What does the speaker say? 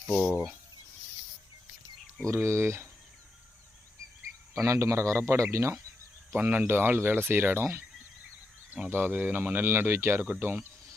இப்போது ஒரு 12 மர வரப்பாடு அப்படின்னா 12 ஆள் வேலை செய்கிற இடம். அதாவது நம்ம நெல் நடுவைக்காக இருக்கட்டும்,